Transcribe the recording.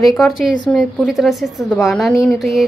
एक और चीज़, इसमें पूरी तरह से दबाना नहीं, नहीं तो ये।